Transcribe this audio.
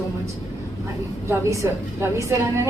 Much. And Ravi sir, Ravi sir.